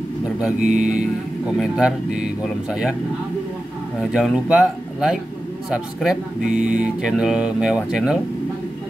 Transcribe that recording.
Berbagi komentar di kolom saya. Jangan lupa like, subscribe di channel Mewah Channel.